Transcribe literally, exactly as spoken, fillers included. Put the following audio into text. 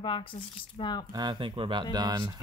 Box is just about I think we're about finished. Done.